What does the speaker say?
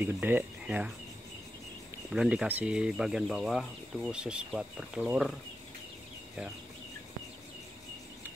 Gede ya. Kemudian dikasih bagian bawah itu khusus buat bertelur ya.